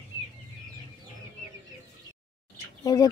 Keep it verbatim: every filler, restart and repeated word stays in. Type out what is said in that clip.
ये देख।